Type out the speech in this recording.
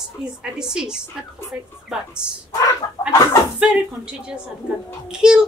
Is a disease that affects birds and it is very contagious and can kill.